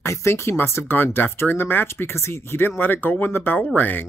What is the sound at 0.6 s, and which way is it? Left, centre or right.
Speech, left.